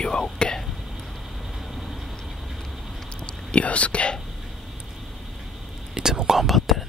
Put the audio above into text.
You are okay. ゆうすけ、いつも頑張ってる。